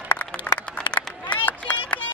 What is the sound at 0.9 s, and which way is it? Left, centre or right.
Run, left.